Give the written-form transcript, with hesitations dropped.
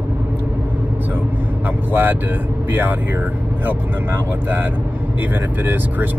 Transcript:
So I'm glad to be out here helping them out with that, even if it is Christmas.